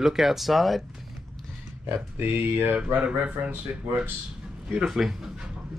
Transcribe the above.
Look outside at the rudder reference, it works beautifully.